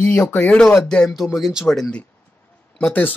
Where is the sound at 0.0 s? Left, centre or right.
Centre.